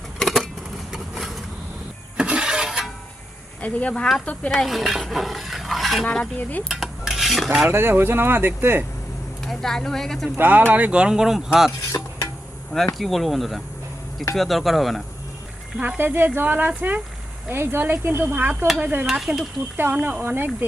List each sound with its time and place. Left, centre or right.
0.2 s a sound: centre
2.1 s a sound: centre
3.6 s speech: left
4.5 s stir: centre
6.7 s cutlery: centre
7.7 s speech: right
9.5 s speech: centre
10.3 s speech: right; by 11.7 s centre
11.9 s stir: left
12.9 s speech: centre
16.0 s speech: right
19.0 s speech: centre
19.9 s speech: centre